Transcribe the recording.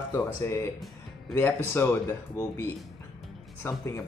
Kasi the episode will be something.